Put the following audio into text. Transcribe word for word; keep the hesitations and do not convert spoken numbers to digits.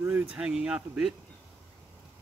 Brood's hanging up a bit.